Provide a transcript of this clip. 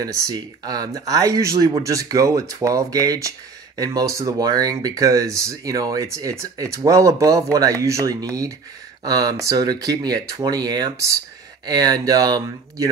Going to see. I usually will just go with 12 gauge in most of the wiring because, you know, it's well above what I usually need. So to keep me at 20 amps, and you